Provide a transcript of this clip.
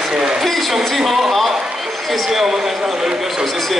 非常之好，好，谢谢我们台上的歌手，谢谢。